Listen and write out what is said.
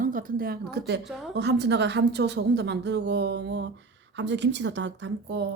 것 같은데. 근데 아, 그때 진짜요? 함초 나가 함초 소금도 만들고 뭐 함초 김치도 다 담고.